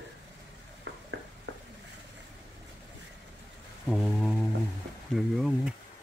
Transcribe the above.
여기가 뭐.